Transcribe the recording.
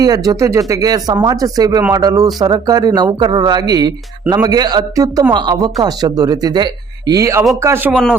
ಜೊತೆ ಜೊತೆಗೆ ಸಮಾಜ ಸೇವೆ ಮಾಡಲು ಸರಕಾರಿ ನೌಕರರಾಗಿ ನಮಗೆ ಅತ್ಯುತ್ತಮ ಅವಕಾಶ ದೊರೆತಿದೆ. ಈ ಅವಕಾಶವನ್ನು